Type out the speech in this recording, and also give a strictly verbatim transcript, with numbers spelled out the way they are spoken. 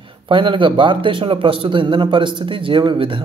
ఫైనల్గా భారతదేశంలో ప్రస్తుత ఇంధన పరిస్థితి, జీవ విధ.